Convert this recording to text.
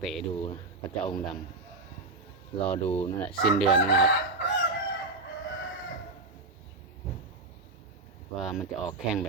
เตะดูนะพระเจ้าองค์ดำ รอดูนั่นแหละสิ้นเดือนนะครับ ว่ามันจะออกแข้งแบบ